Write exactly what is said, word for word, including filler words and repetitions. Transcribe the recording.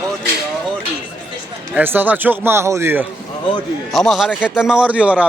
Esnaflar çok maho diyor. Aho diyor. Ama hareketlenme var diyorlar abi.